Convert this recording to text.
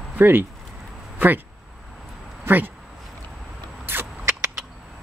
Freddy. Fred. Fred.